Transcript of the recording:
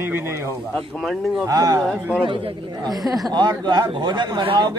भी नहीं होगा। कमांडिंग ऑफिसर है सौरभ। और जो है भोजन बनाओगे।